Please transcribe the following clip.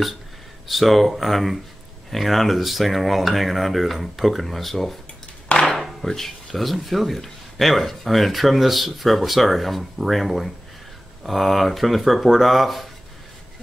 So I'm hanging on to this thing, and while I'm hanging on to it, I'm poking myself, which doesn't feel good. Anyway, I'm going to trim this fretboard. Sorry, I'm rambling. Trim the fretboard off.